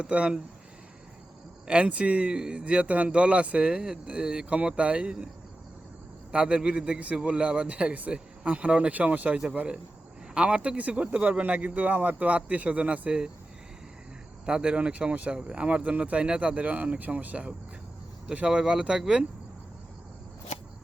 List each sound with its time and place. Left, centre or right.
0.0 s speech: right
1.6 s speech: right
2.3 s speech: right
3.7 s speech: centre
6.3 s speech: right
10.3 s speech: right
12.3 s speech: right
14.4 s speech: right
15.3 s speech: right
18.4 s speech: right